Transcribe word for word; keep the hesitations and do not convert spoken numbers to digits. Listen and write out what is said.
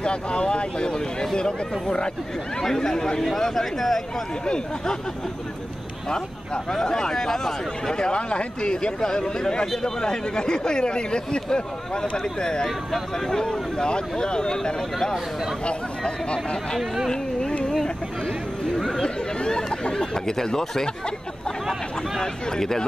A caballo. Dijeron que estoy borracho. ¿Cuándo saliste de Iconic? ¿Ah? ¿Cuándo saliste de la doce? Es que van la gente y siempre hace lo mismo. Está haciendo con la gente que ir a la iglesia. ¿Cuándo saliste de ahí? ¿Cuándo saliste? Ya, años ya. Aquí está el doce. Aquí está el